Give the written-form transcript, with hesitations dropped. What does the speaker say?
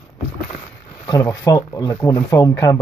Kind of a foam, like one of them foam canvas.